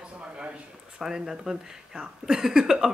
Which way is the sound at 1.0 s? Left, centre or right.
Centre.